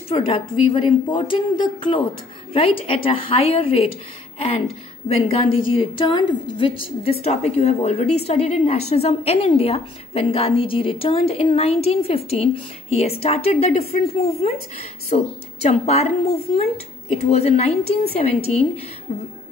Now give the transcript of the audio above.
Product, we were importing the cloth, right, at a higher rate. And when Gandhiji returned, which this topic you have already studied in Nationalism in India, when Gandhiji returned in 1915, he has started the different movements. So Champaran movement, it was in 1917.